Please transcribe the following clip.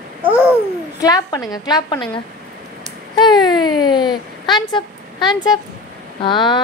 Clap பண்ணுங்க, clap பண்ணுங்க. Hands up, hands up.